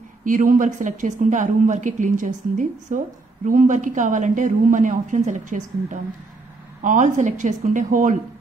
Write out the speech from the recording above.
ఈ రూమ్ వరకు సెలెక్ట్ చేసుకుంటే ఆ రూమ్ వరకే క్లీన్ చేస్తుంది. సో రూమ్ వరకు కావాలంటే రూమ్ అనే ఆప్షన్ సెలెక్ట్ చేసుకుంటాం. ఆల్ సెలెక్ట్ చేసుకుంటే హోల్.